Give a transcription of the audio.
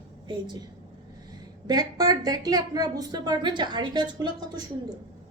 এই যে back part দেখলে আপনারা বুঝতে পারবেন যে আরি কাজগুলো কত সুন্দর।